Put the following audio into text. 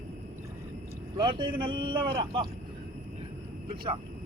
Float ചെയ്ത് മെല്ലെ വരാം. വാ.